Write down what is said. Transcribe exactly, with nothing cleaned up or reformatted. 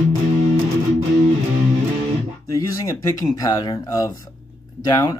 They're using a picking pattern of down,